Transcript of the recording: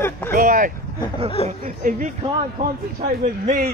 Go away. If you can't concentrate with me,